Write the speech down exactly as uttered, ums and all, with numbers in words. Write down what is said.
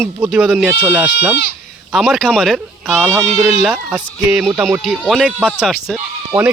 প্রতিবেদন নিয়ে চলে আসলাম আমার খামারের। আলহামদুলিল্লাহ, আজকে মোটামুটি অনেক বাচ্চা আসছে, অনেক।